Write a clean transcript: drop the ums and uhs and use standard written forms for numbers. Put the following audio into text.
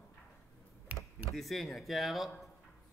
Il disegno è chiaro.